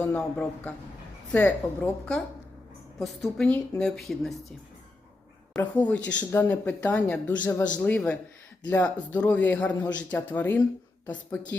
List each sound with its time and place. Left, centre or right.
0.0 s a man's voice: centre
3.0 s a woman's voice: centre
5.7 s a man's voice: centre